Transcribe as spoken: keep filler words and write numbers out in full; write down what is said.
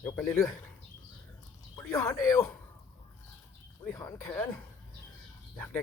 ยกไปเรื่อยๆ บริหารเอว บริหารแขน อยากได้